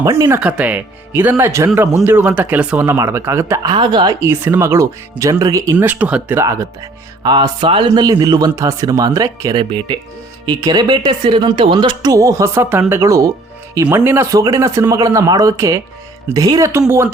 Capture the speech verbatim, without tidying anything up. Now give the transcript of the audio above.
ಮಣ್ಣಿನ ಕತೆ, ಇದನ್ನ ಜನರ ಮುಂದಿಡುವಂಥ ಕೆಲಸವನ್ನ ಮಾಡಬೇಕಾಗತ್ತೆ. ಆಗ ಈ ಸಿನಿಮಾಗಳು ಜನರಿಗೆ ಇನ್ನಷ್ಟು ಹತ್ತಿರ ಆಗುತ್ತೆ. ಆ ಸಾಲಿನಲ್ಲಿ ನಿಲ್ಲುವಂತಹ ಸಿನಿಮಾ ಅಂದರೆ ಕೆರೆಬೇಟೆ. ಈ ಕೆರೆಬೇಟೆ ಸೇರಿದಂತೆ ಒಂದಷ್ಟು ಹೊಸ ತಂಡಗಳು ಈ ಮಣ್ಣಿನ ಸೊಗಡಿನ ಸಿನಿಮಾಗಳನ್ನು ಮಾಡೋದಕ್ಕೆ ಧೈರ್ಯ ತುಂಬುವಂಥ.